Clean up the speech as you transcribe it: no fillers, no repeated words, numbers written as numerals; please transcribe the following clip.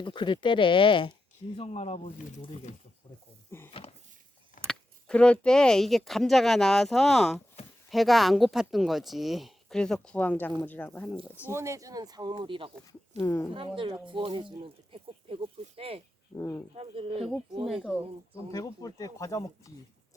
그럴 때래. 진성 할아버지 노래가 있어. 고래꼬리. 그럴 때 이게 감자가 나와서 배가 안 고팠던 거지. 그래서 구황작물이라고 하는 거지. 구원해주는 작물이라고. 사람들을 구원해주는 배고플 때 사람들을 배고픔에서. 좀 구원해주는 작물. 배고플 때 과자 먹지.